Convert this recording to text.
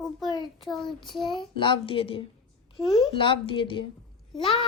উপরে চলছে। লাভ দিয়ে দিয়ে। হুম। লাভ দিয়ে দিয়ে। লাভ।